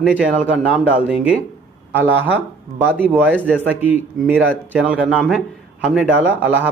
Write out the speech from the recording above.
अपने चैनल का नाम डाल देंगे अलाहाबादी बॉयज़, जैसा कि मेरा चैनल का नाम है, हमने डाला।